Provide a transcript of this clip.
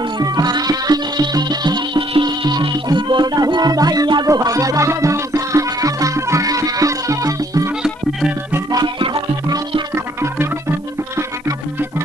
ফুটবলটা হুড়াইয়া গো।